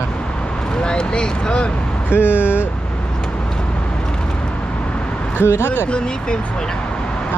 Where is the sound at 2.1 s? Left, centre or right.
Left.